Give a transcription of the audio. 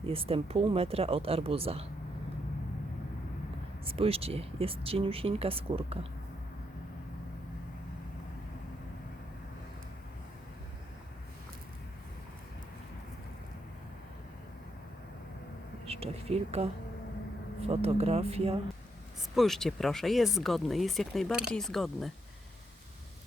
Jestem pół metra od arbuza. Spójrzcie, jest cieniusieńka skórka. Jeszcze chwilka. Fotografia. Spójrzcie proszę, jest zgodny, jest jak najbardziej zgodny.